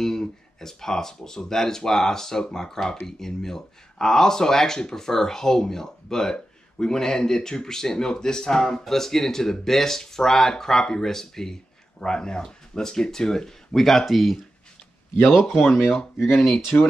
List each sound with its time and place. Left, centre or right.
0.0 s speech: centre
16.3 s speech: centre